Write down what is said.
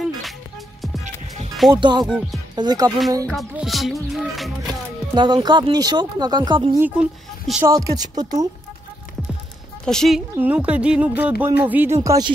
O dagu, edhe ka për me. Ka bo, ka bo. Na kanë kap një shok, na kanë kap Nikun, isha atë këtë shpëtu. Tashi nuk e di, nuk do e bëjmë më videon, ka që.